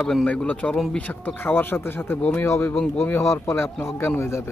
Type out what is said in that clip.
খাবেন না, এগুলো চরম বিষাক্ত। খাওয়ার সাথে সাথে বমি হবে এবং বমি হওয়ার পরে আপনি অজ্ঞান হয়ে যাবেন।